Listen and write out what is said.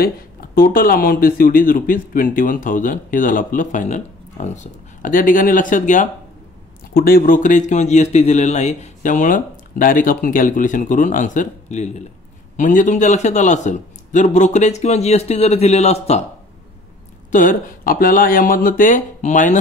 Total amount received is ₹21,000. हे झालं आपलं फायनल आन्सर. आता या ठिकाणी लक्षात घ्या, कुठेही ब्रोकरेज किंवा GST दिलेलं नाही, त्यामुळं डायरेक्ट आपण कॅल्क्युलेशन करून आन्सर लिहिलेलं आहे. म्हणजे तुमच्या लक्षात आलं असेल, जर ब्रोकरेज किंवा GST जर दिलेला असता तर आपल्याला यामधनं ते मायनस.